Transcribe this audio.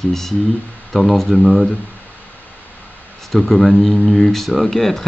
Ici, tendance de mode, Stokomani, Nux, ok, très